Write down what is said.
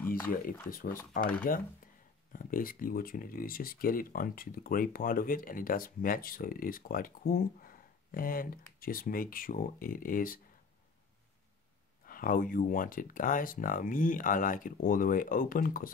easier if this was out of here. Now basically what you want to do is just get it onto the gray part of it, and it does match, so it is quite cool. And just make sure it is how you want it, guys. Now me, I like it all the way open because